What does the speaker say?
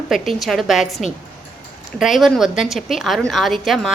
పెట్టించాడు బ్యాగ్స్ని. డ్రైవర్ను వద్దని చెప్పి అరుణ్, ఆదిత్య.